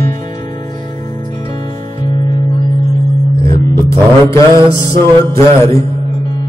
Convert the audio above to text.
In the park I saw a daddy.